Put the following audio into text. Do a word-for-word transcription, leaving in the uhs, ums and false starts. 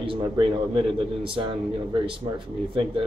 Using my brain, I'll admit it, that didn't sound, you know, very smart for me to think that.